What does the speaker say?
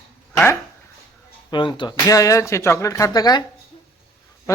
हा म्हणतो घे अयांश, हे चॉकलेट खातं काय?